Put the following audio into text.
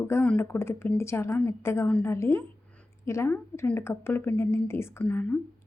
ఉండకూడదు, పిండి చాలా మెత్తగా ఉండాలి. ఇలా 2 కప్పుల పిండిని నేను తీసుకున్నాను.